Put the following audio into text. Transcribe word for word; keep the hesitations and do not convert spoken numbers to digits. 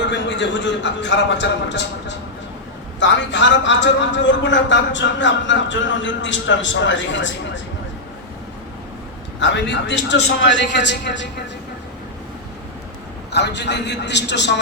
করবেন কি যে হুজুর খারাপ আচরণ করছে। তো আমি খারাপ আচরণ করব না, তার জন্য আপনার জন্য নির্দিষ্ট আমি সময় রেখেছি, আমি নির্দিষ্ট সময় রেখেছি। আমি যদি নির্দিষ্ট সময়।